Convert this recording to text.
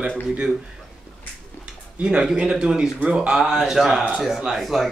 Whatever we do, you know, you end up doing these real odd jobs. Yeah. Like